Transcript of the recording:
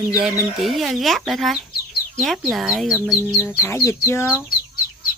Mình về mình chỉ gáp lại thôi, gáp lại rồi mình thả vịt vô.